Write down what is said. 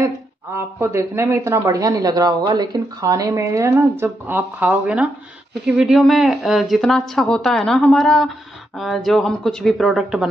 आपको देखने में इतना बढ़िया नहीं लग रहा होगा, लेकिन खाने में है ना, जब आप खाओगे ना, क्योंकि वीडियो में जितना अच्छा होता है ना हमारा जो हम कुछ भी प्रोडक्ट बना।